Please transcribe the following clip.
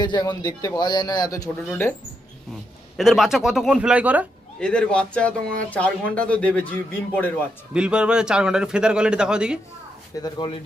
এখন দেখতে পাওয়া যায় না এত ছোট টোটে। এদের বাচ্চা কতক্ষণ ফ্লাই করে? এদের বাচ্চা তোমার 4 ঘন্টা তো দেবে, বিন পরের বাচ্চা। বিল পরে 4 ঘন্টা। ফেদার কোয়ালিটি দেখাও দেখি। Feather quality.